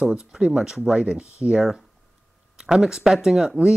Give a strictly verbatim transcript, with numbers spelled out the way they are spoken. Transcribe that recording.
So it's pretty much right in here. I'm expecting at least